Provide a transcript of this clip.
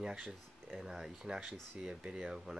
You can actually see a video when